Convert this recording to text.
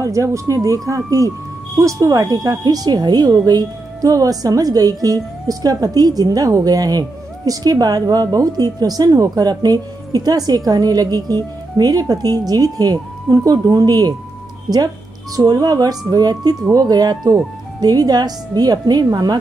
और जब उसने देखा कि पुष्प वाटिका फिर से हरी हो गई तो वह समझ गई कि उसका पति जिंदा हो गया है। इसके बाद वह बहुत ही प्रसन्न होकर अपने पिता से कहने लगी कि मेरे पति जीवित है, उनको ढूंढिए। जब 16वां वर्ष व्यतीत हो गया तो देवीदास भी अपने मामा।